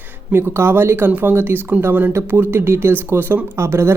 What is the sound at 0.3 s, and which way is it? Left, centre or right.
Speech, right.